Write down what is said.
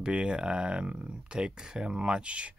Be take much.